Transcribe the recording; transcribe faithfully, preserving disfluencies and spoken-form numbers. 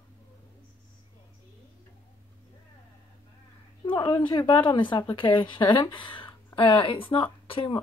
Not done too bad on this application. Uh, it's not too much.